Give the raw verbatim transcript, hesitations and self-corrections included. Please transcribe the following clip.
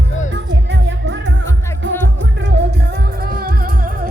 น้องเห็นแล้วอยากหัวเราะเอาทุกคนรูปหล่อ